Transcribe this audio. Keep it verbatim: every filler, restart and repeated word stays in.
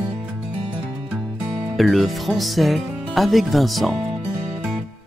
Le français avec Vincent.